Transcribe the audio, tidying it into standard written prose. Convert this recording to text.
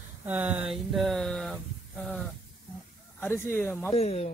இந்த அரிசி.